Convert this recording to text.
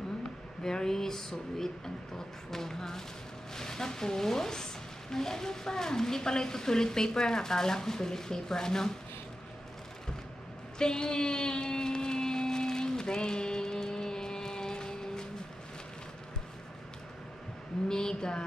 Very sweet and thoughtful, ha? Tapos, may ano pa. Hindi pala ito toilet paper. Akala ko toilet paper, ano. Bang! Bang! Mega.